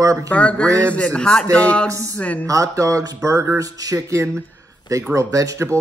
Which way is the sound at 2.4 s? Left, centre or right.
Right.